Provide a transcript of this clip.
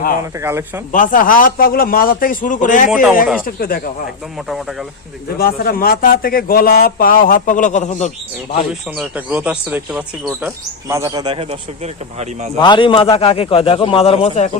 কেমন একটা কালেকশন। বাচ্চা হাত পা গুলো মাথা থেকে শুরু করে খুবই মোটা মোটা। স্টেপ করে দেখাও। হ্যাঁ। একদম মোটা মোটা কালেকশন দেখতে পাচ্ছি। যে বাচ্চাটা মাথা থেকে গলা, পা, হাত পা গুলো কত সুন্দর। খুবই সুন্দর একটা গ্রোথ আসছে দেখতে পাচ্ছি গরুটার। মাজাটা দেখে দর্শকদের, একটা ভারী মাজা। ভারী মাজা কাকে কয় দেখো, মাজার মতো এখন।